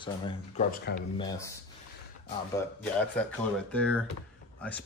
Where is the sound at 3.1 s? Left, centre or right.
Centre.